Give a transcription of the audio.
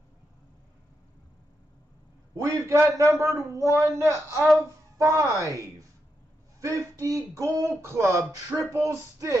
We've got numbered 1 of 5, 50 Gold Club triple stick.